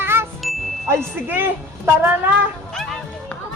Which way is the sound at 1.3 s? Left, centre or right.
Right.